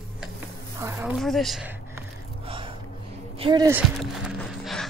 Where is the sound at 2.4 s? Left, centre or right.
Centre.